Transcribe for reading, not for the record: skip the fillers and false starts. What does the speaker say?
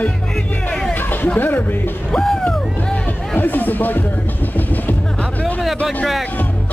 You better be. Woo! I see some butt crack. I'm filming that butt crack.